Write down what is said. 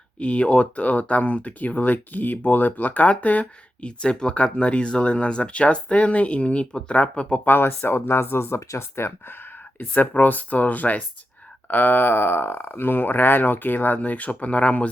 І от там такі великі були плакати, і цей плакат нарізали на запчастини, і мені попалася одна з запчастин. І це просто жесть. Ну, реально, окей, ладно, якщо панораму.